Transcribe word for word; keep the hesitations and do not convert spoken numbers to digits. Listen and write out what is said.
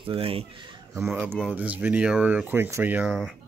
Today, I'm gonna upload this video real quick for y'all.